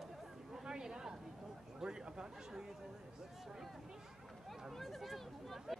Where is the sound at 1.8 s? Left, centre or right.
Right.